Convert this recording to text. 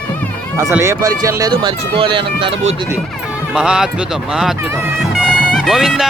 అసలు ఏ పరిచయం లేదు, మర్చిపోలేనంత అనుభూతిది. మహా అద్భుతం, మహా అద్భుతం. గోవిందా.